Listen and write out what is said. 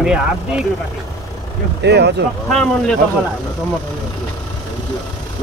हामी हार्दिक ए हजुर सफा मनले तपाईँलाई हामी समर्थन गर्छौँ।